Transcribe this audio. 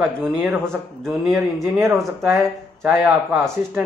Junior engineer हो सकता है, चाहे आपका असिस्टेंट।